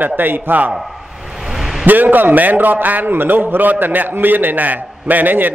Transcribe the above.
ដទៃផង។ យើងក៏មិនមែនរាប់អានមនុស្សរតនៈមានឯណា មែនទេញាតិ?